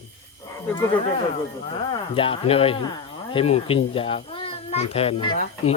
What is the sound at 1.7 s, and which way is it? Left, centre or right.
A child's voice, centre.